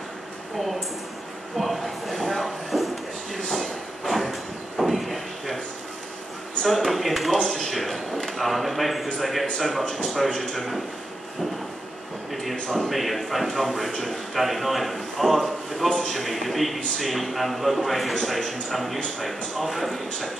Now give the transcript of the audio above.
For what is out there, it's just media. Yes. Certainly in Gloucestershire, it may be because they get so much exposure to idiots like me and Frank Tumbridge and Danny Nyman, the Gloucestershire media, BBC and the local radio stations and the newspapers are very accepting.